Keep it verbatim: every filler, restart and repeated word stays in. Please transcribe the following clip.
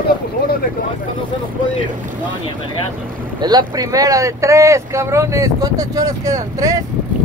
Pues órale, cabrón. No se nos puede ir. No, ni a vergazos. Es la primera de tres, cabrones. ¿Cuántas choras quedan? ¿Tres?